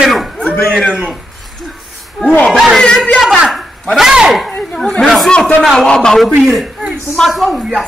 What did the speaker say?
No. Obi yere no. Wo ɔba yɛ bi aba. Madam. Me nsuo tɔ na wɔba obi yere. Kuma so wia.